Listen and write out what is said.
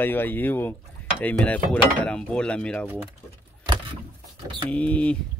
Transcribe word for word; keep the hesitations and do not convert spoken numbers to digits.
Yo allí, bo. Ey, mira, de pura carambola, mira, bo. Y...